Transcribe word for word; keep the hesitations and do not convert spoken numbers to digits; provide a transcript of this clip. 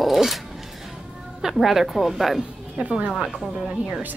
Cold. Not rather cold, but definitely a lot colder than here.